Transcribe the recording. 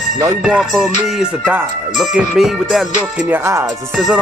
And all you want from me is to die. Look at me with that look in your eyes. It says it.